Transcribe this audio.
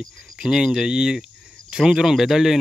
굉장히 이제 이 주렁주렁 매달려 있는.